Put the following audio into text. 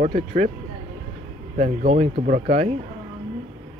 Shorter trip than going to Boracay.